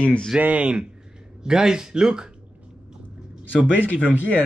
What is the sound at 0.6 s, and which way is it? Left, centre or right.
Speech, right.